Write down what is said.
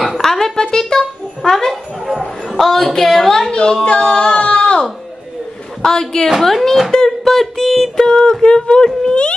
A ver, patito, a ver. ¡Ay, qué bonito! ¡Ay, qué bonito el patito! ¡Qué bonito!